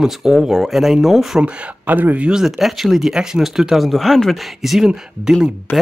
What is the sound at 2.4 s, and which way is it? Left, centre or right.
Speech, centre.